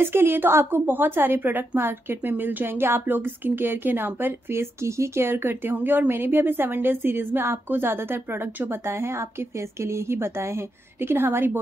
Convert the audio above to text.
इसके लिए तो आपको बहुत सारे प्रोडक्ट मार्केट में मिल जाएंगे। आप लोग स्किन केयर के नाम पर फेस की ही केयर करते होंगे और मैंने भी अभी 7 डेज सीरीज में आपको ज़्यादातर प्रोडक्ट जो बताए हैं आपके फेस के लिए ही बताए हैं, लेकिन हमारी।